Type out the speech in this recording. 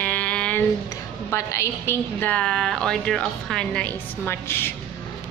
But I think the Order of Hannah is much